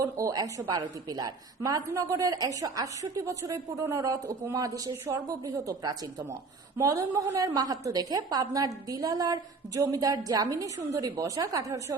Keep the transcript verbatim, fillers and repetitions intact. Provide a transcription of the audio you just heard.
ও একশো বারোটি পিলার। মাধনগরের একশো আটষট্টি বছরের পুরনো রথ উপমহাদেশের সর্ববৃহৎ ও প্রাচীনতম। মদনমোহনের মাহাত্ম্য দেখে পাবনার দিলালার জমিদার যামিনী সুন্দরী বসাক আঠারোশো।